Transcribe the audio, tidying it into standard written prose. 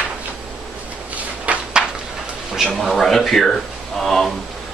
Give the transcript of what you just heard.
which I'm going to write up here.